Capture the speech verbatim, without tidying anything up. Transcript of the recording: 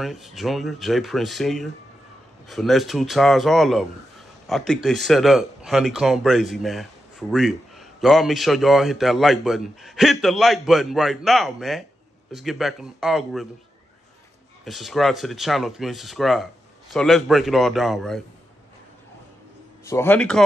Prince Junior, J Prince Senior, Finesse Two Ties, all of them. I think they set up Honeykomb Brazy, man. For real. Y'all make sure y'all hit that like button. Hit the like button right now, man. Let's get back on the algorithms. And subscribe to the channel if you ain't subscribed. So let's break it all down, right? So Honeykomb